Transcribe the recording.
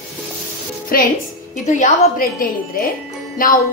friends, ಇದು ಯಾವ bread ಹೇಳಿದ್ರೆ ನಾವು